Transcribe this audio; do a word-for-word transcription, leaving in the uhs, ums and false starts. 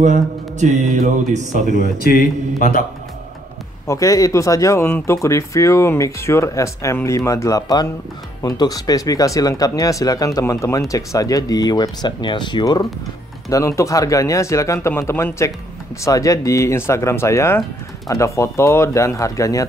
Dua C, satu dua C, mantap. Oke, itu saja untuk review mic Shure S M lima delapan. Untuk spesifikasi lengkapnya silakan teman-teman cek saja di websitenya Shure. Dan untuk harganya silakan teman-teman cek saja di Instagram saya, ada foto dan harganya.